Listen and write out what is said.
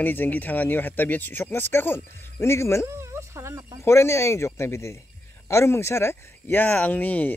Angni janggi tanganio haita bia chu·sokna sikakon. Uni gimin poraina re·angjokna bide. Aro mingsara ia angni.